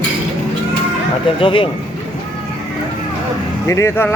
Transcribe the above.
เตรียมตัววิ่ง ยินดีต้อนรับ